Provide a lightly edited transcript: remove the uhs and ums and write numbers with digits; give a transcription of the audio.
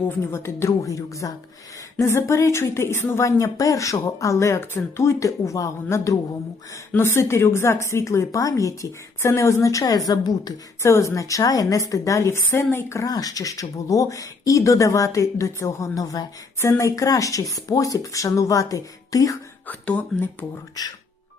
Наповнювати другий рюкзак. Не заперечуйте існування першого, але акцентуйте увагу на другому. Носити рюкзак світлої пам'яті – це не означає забути, це означає нести далі все найкраще, що було, і додавати до цього нове. Це найкращий спосіб вшанувати тих, хто не поруч.